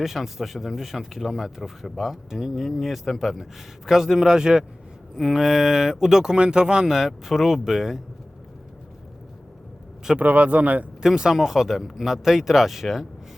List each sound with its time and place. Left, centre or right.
0.0 s speech: centre
10.2 s speech: right
11.0 s speech: centre